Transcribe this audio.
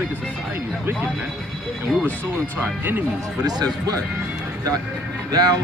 Wicked society is wicked, man. And we were sold into our enemies. But it says what? That thou